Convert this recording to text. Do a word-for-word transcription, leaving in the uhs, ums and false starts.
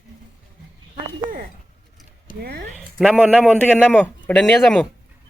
নামো নামো, ওন থেকে নামো, ওটা নিয়ে যাবো।